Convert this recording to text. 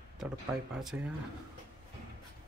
एउटा पाइप आएको छ यहाँ।